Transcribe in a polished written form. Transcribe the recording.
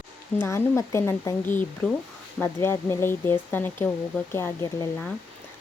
ನಾನು ಮತ್ತು ನನ್ನ ತಂಗಿ ಇಬ್ಬರು ಮದುವೆ ಆದಮೇಲೆ ಈ ದೇವಸ್ಥಾನಕ್ಕೆ ಹೋಗೋಕ್ಕೆ ಆಗಿರಲಿಲ್ಲ.